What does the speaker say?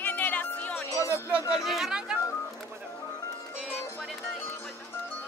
Generaciones. ¡Cuando explota el ¿Quién arranca? 40 de ida y vuelta.